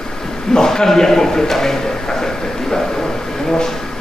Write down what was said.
Nos cambia completamente esta perspectiva, pero bueno, tenemos.